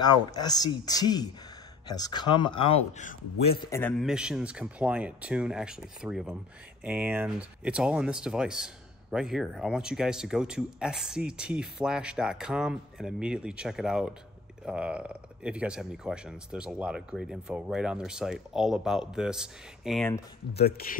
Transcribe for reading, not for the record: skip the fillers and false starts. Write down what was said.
Out. SCT has come out with an emissions compliant tune, actually three of them, and it's all in this device right here. I want you guys to go to sctflash.com and immediately check it out. If you guys have any questions, there's a lot of great info right on their site all about this and the